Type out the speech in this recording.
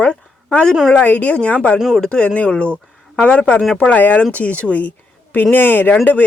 അതിനുള്ള ഐഡിയ ഞാൻ പറഞ്ഞു കൊടുത്തു എന്നേ ഉള്ളൂ. അവർ പറഞ്ഞപ്പോൾ അയാളും ചിരിച്ചുപോയി. പിന്നെ രണ്ടുപേരും.